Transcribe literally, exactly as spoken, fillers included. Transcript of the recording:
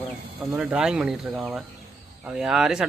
வந்தோடனே டிராயிங் பண்ணிகிட்டு இருக்கான் அவன். அவன் யாரையும்.